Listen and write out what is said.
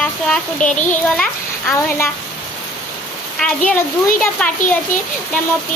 ଆସିବାକୁ ଡେରି ହେଇଗଲା। ଆଉ ହେଲା ଆଜି ହେଲା ଦୁଇଟା ପାର୍ଟି ଅଛି, ମୋ।